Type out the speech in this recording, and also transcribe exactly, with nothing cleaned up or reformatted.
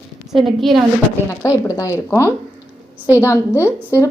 So இந்த கீரை வந்து பார்த்தீங்கன்னாக்கா இப்படி தான் இருக்கும். ஸோ இதான் வந்து சிறு.